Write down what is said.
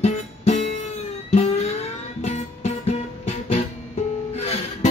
(no speech)